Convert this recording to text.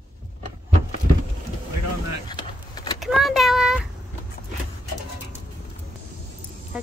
Wait on that. Come on, Bella.